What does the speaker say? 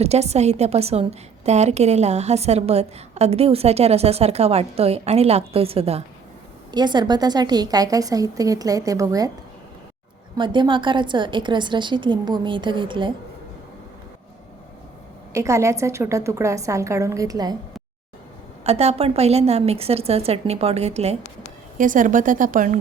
घरच्याच साहित्यापासून तयार केलेला हा सरबत अगदी उसाच्या रसासारखा वाटतोय आणि लागतोय सुद्धा. या सरबतासाठी काय काय साहित्य घेतलं आहे ते बघूयात. मध्यम आकाराचं एक रसरशीत लिंबू मी इथं घेतलं आहे. एक आल्याचा छोटा तुकडा साल काढून घेतला आहे. आता आपण पहिल्यांदा मिक्सरचं चटणी पॉट घेतलं आहे. या सरबतात आपण